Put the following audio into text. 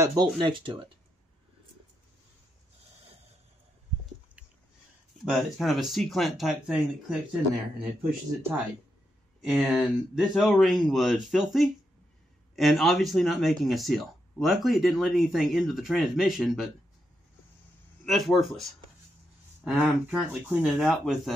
Bolt next to it. But it's kind of a C-clamp type thing that clicks in there and it pushes it tight. And this O-ring was filthy and obviously not making a seal. Luckily, it didn't let anything into the transmission, but that's worthless. And I'm currently cleaning it out with